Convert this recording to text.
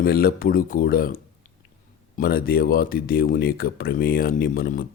ఎల్లప్పుడూ కూడా మన దేవాతి దేవుని యొక్క ప్రమేయాన్ని మనము